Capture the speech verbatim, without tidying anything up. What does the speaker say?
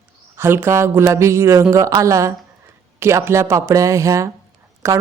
हलका गुलाबी रंग आला की आपल्या पापड्या ह्या. काढून.